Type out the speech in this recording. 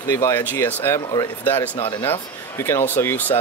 Via GSM, or if that is not enough, you can also use